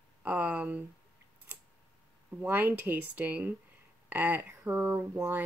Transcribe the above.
Wine tasting at her